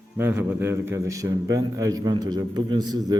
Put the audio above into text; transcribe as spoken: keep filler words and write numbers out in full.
Merhaba değerli kardeşlerim, ben Ercüment Hoca. Bugün sizlere